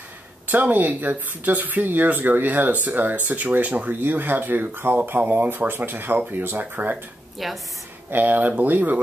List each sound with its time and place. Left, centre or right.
0.5 s speech: right
7.4 s a woman's voice: centre
8.1 s speech: right